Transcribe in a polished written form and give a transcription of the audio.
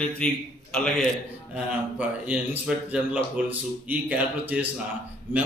3 అలాగే inspector general of police ఈ character చేసిన.